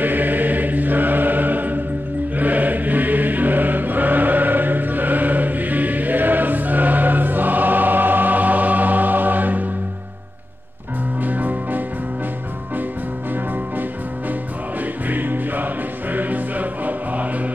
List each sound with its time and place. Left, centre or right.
0.0 s chant: right
2.3 s choir: right
11.2 s music: right
15.0 s music: right